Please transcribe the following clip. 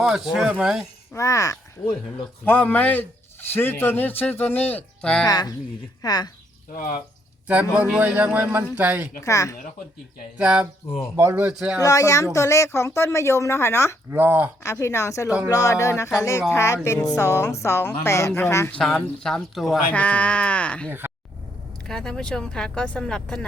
พ่อเชื่อไหม ว่า โอ้ยเห็นเรา พ่อไหมชี้ตัวนี้ชี้ตัวนี้ แต่ ค่ะ ค่ะ แต่บอรวยยังไม่มั่นใจ ค่ะ แล้วคนจริงใจ แต่บอรวยจะเอา รอย้ำตัวเลขของต้นมะยมเนาะค่ะเนาะ รอ อ่ะพี่น้องสรุปรอเด้อนะคะ เลขท้ายเป็น228นะคะ สามสามตัว ค่ะ นี่ครับ ค่ะท่านผู้ชมคะก็สำหรับท่าน